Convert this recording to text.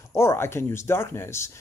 Or I can use darkness.